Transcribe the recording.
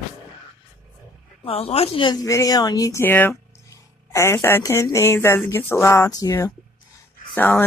Well, I was watching this video on YouTube, and it said 10 things that's against the law to sell.